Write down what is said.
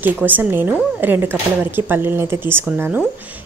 కోసం నేను 2 కప్పుల వరకు పల్లీలను అయితే తీసుకున్నాను.